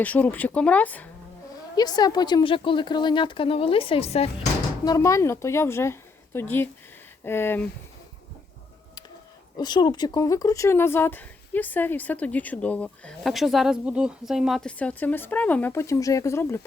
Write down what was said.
Шурупчиком раз. І все, потім вже коли кроленятка навелися і все нормально, то я вже тоді шурупчиком викручую назад і все тоді чудово. Так що зараз буду займатися цими справами, а потім вже як зроблю.